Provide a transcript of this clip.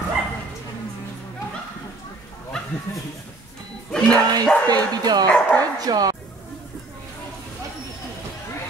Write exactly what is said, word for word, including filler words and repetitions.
Nice baby dog. Good job.